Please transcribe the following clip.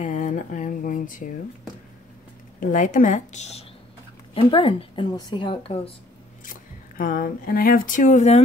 And I'm going to light the match and burn, and we'll see how it goes. And I have two of them.